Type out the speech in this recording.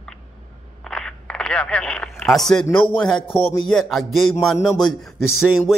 Yeah, I'm here. I said no one had called me yet. I gave my number the same way.